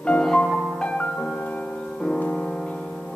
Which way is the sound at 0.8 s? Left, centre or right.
Centre.